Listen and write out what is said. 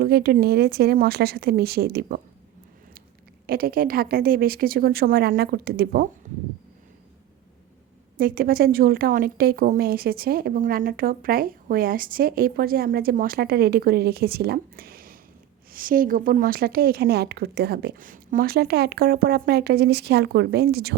একটু নেড়ে চেড়ে মশলার সাথে মিশিয়ে দিব। এটাকে ঢাকনা দিয়ে বেশ কিছুক্ষণ সময় রান্না করতে দিব। দেখতে পাচ্ছেন ঝোলটা অনেকটাই কমে এসেছে এবং রান্নাটাও প্রায় হয়ে আসছে। এই পর্যায়ে আমরা যে মশলাটা রেডি করে রেখেছিলাম সেই গোপন মশলাটা এখানে অ্যাড করতে হবে। মশলাটা অ্যাড করার পর আপনারা একটা জিনিস খেয়াল করবেন যে